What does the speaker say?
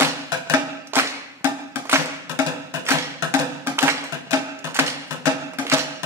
(no speech)